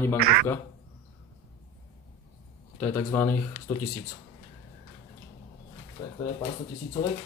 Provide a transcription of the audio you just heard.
Bankovka. To je takzvaných 100 000. Tak to je pár 100 tisícovek.